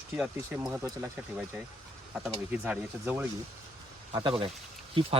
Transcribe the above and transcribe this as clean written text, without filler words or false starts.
गोष्टी अतिशय महत्त्वाच्या लक्षात ठेवायच्या आहे. आता बघा, ही झाड याच्या जवळ घेऊ. आता बघा, ही.